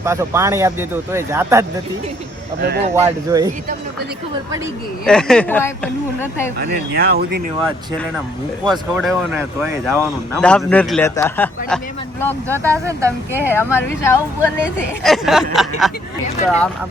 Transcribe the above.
પાછો પાણી આપી દીધું તોય જાતા જ નથી. અમે બહુ વાટ જોઈ. એ તમને બધી ખબર પડી ગઈ હું આપ્યું ને હું નથી આપ્યું. અને ન્યા સુધીની વાત છે, એના મુખવાસ ખવડાવ્યો ને તોય જવાનું નામ નામ નથી લેતા. પણ મહેમાન બ્લોગ જોતા હશે ને તમે કે અમારા વિશે આવું બોલે છે. તો આમ.